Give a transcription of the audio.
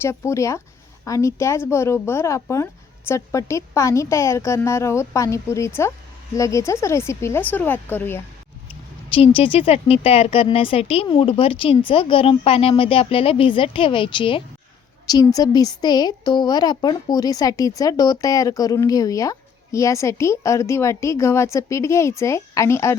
पुऱ्या आणि त्याचबरोबर आपण चटपटीत पाणी तयार करणार आहोत पाणीपुरीचं. लगेचच रेसिपीला सुरुवात करूया. चिंचेची चटणी तयार करण्यासाठी मूठभर चिंच गरम पाण्यामध्ये आपल्याला भिजत ठेवायची आहे. चिंच भिजते तोवर आपण पुरीसाठीचं डो तयार करून घेऊया. यासाठी अर्धी वाटी गव्हाचं पीठ घ्यायचं आहे आणि